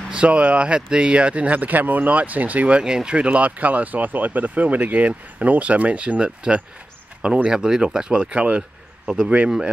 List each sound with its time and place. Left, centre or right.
0.1 s speech: right
2.8 s speech: centre
9.0 s speech: centre